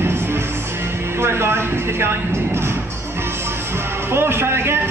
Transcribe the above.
Good work, guys. Keep going. 4, straight again.